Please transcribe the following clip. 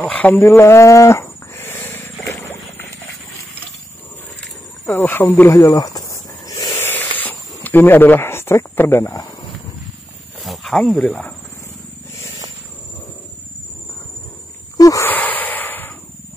Alhamdulillah. Alhamdulillah ya Allah. Ini adalah strike perdana. Alhamdulillah.